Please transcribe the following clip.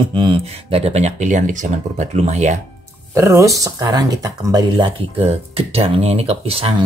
Nggak ada banyak pilihan di zaman purba dulu mah ya. Terus sekarang kita kembali lagi ke gedangnya ini, ke pisang.